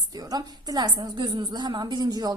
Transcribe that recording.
İstiyorum. Dilerseniz gözünüzle hemen birinci yol.